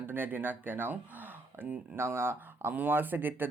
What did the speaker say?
1ನೇ ದಿನಕ್ಕೆ ನಾವು ಅಮಾವಾಸ್ಯೆಗಿಂತ.